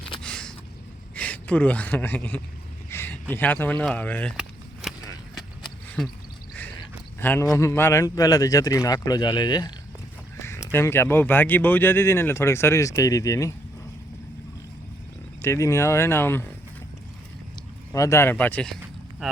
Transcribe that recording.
પૂરું એ હાથમાં ન આવે. આનું મારે પહેલાં તો છત્રીનો આંકડો ચાલે છે, કેમ કે આ બહુ ભાગી બહુ જતી હતી ને, એટલે થોડીક સર્વિસ કરી હતી એની. તે દીની આવે ને આમ વધારે પાછી.